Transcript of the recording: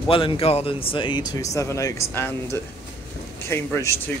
Welwyn Garden City to Sevenoaks and Cambridge to